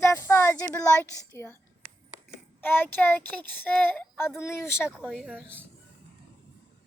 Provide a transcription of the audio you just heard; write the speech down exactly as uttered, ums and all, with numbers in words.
Sadece bir like istiyor. Eğer ki erkekse adını Yuşa koyuyoruz.